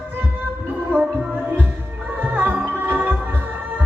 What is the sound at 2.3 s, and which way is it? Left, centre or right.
Music, right.